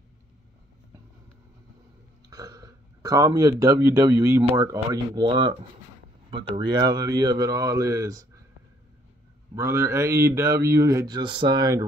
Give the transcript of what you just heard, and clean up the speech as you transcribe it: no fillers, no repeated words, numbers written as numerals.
Call me a WWE mark all you want, but the reality of it all is, brother, AEW had just signed